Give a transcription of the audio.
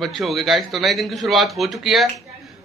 अच्छे हो गए गाइस। तो नए दिन की शुरुआत हो चुकी है।